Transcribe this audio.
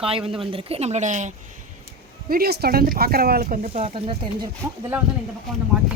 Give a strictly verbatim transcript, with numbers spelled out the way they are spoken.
காய் வந்து வந்திருக்கு. நம்மளோட வீடியோஸ் தொடர்ந்து பார்க்குறவாளுக்கு வந்து பார்த்தா தெரிஞ்சிருக்கும். இதெல்லாம் வந்து நான் இந்த பக்கம் வந்து மாற்றி.